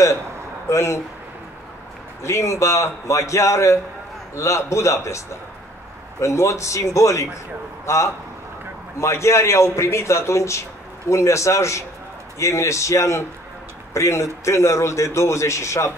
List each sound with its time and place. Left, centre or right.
0.7 s a man's voice: left
2.2 s a man's voice: left
6.2 s a man's voice: left